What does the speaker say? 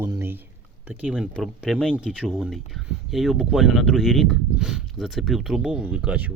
Такий він пряменький чугунний. Я його буквально на другий рік зацепив трубу, викачував.